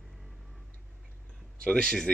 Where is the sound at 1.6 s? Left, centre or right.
Centre.